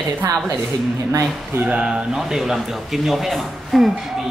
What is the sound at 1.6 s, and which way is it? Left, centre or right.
Speech, right.